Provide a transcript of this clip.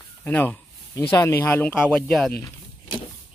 Ano, minsan may halong kawad dyan.